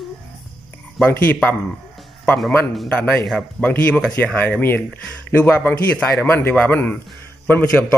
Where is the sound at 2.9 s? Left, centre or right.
Centre.